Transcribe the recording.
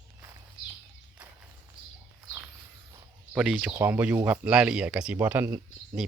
พอดีเจ้าของบ่อยู่ครับรายละเอียดก็สิบ่ทันนี่